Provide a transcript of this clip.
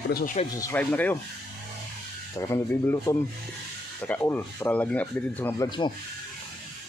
Pero subscribe na kayo. Saka pindutin bell button, saka all para laging updated sa mga vlogs mo.